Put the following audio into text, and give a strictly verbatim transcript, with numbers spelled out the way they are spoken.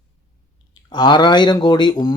ആറായിരം കോടി.